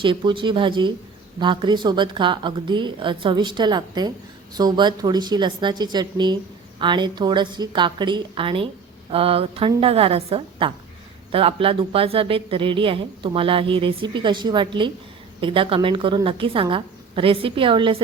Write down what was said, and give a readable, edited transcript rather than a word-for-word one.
शेपूची भाजी भाकरीसोबत खा, अगदी चविष्ट लागते. सोबत थोडीशी लसणाची चटणी आणि थोडीशी काकडी आणि थंडगार असं ताक. तर आपला दुपारचा बेत रेडी आहे. तुम्हाला ही रेसिपी कशी वाटली एकदा कमेंट करून नक्की सांगा. रेसिपी आवडली असेल.